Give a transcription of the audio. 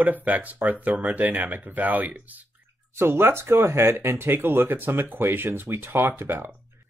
It affects our thermodynamic values. So let's go ahead and take a look at some equations we talked about.